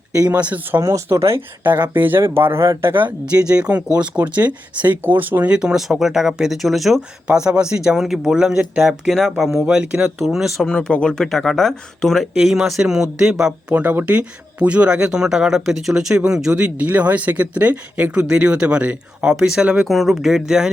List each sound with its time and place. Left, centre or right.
0.2 s speech: right
0.8 s speech: right
1.6 s speech: right
3.3 s speech: centre
5.5 s speech: centre
7.3 s speech: centre
9.6 s speech: centre
10.2 s speech: centre
10.6 s speech: centre
12.3 s speech: centre
13.7 s speech: right
19.9 s speech: centre